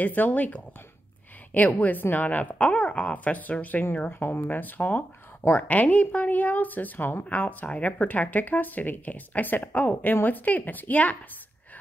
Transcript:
Is illegal. It was none of our officers in your home, Miss Hall, or anybody else's home outside a protected custody case. I said, oh, and with statements? Yes.